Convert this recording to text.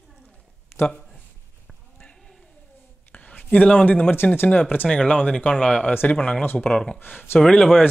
இதெல்லாம் வந்து இந்த மாதிரி சின்ன சின்ன பிரச்சனைகள்லாம் வந்து நிக்கானில் சரி பண்ணாங்கன்னா சூப்பராக இருக்கும். ஸோ வெளியில் போயாச்சு.